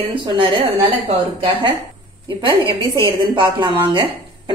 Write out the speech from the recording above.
சொன்னாரு. அதனால இப்ப அவருக்காக இப்ப எப்படி செய்யறதுன்னு பார்க்கலாம் வாங்க.